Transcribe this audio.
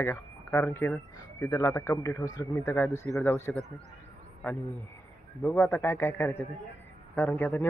कारण की ना तिथं आता कंप्लीट होस मी तर काय दुसरीकडे जाऊ शकत नाही. आणि बघू आता काय काय करायचं ते, कारण की आता.